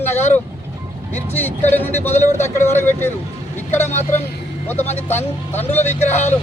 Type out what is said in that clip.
గారు మిర్చి ఇక్కడి నుండి మొదలు పెడితే అక్కడి వరకు పెట్టారు. ఇక్కడ మాత్రం కొంతమంది తండ్రుల విగ్రహాలు.